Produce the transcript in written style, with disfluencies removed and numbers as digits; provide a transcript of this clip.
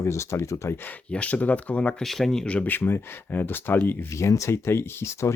Zostali tutaj jeszcze dodatkowo nakreśleni, żebyśmy dostali więcej tej historii.